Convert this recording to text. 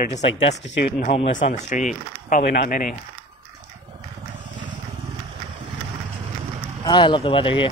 Are just like destitute and homeless on the street. Probably not many. Oh, I love the weather here.